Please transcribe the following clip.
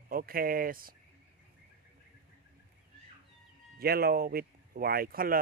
Okay, yellow with white color.